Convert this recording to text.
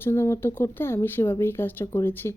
মতো করতে, আমি সেভাবেই কাজটা করেছি।